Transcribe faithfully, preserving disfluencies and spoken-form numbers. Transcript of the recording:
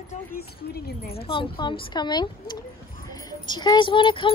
Doggy's fooding in there. That's so Pom Pom's coming. Do you guys want to come?